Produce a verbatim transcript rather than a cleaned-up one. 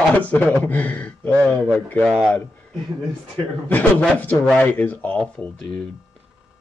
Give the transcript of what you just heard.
Awesome. Oh my god. It is terrible. The left to right is awful, dude.